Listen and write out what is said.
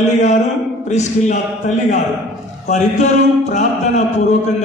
తల్లి గారు, ప్రిస్కిల్లా తల్లి గారు, వారిద్దరూ ప్రార్థన పూర్వకంగా.